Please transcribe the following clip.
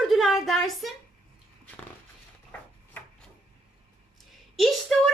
Gördüler dersin? İşte.